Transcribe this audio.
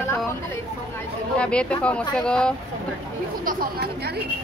Ya, bete khong ose go.